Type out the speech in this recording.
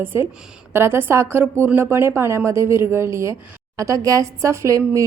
असेल. तर आता साखर पूर्णपणे पाण्यामध्ये विरघळली आहे. आता गॅसचा फ्लेम.